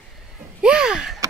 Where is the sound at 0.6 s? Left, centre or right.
Centre.